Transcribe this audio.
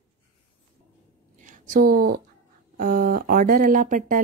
So order ఎలా పెట్టాలి?